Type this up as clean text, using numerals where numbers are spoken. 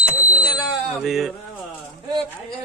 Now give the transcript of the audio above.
अभी।